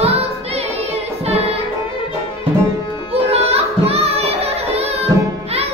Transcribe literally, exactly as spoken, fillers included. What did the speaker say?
Deyirsən, buraxmayıb.